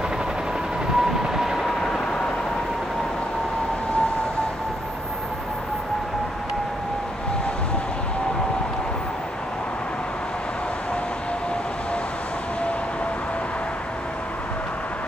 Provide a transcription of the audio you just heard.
(no speech)